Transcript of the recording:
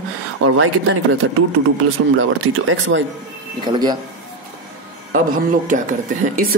और y कितना निकला था 2 2 2 प्लस 1 बराबर 3, तो x y निकल गया। अब हम लोग क्या करते हैं, इस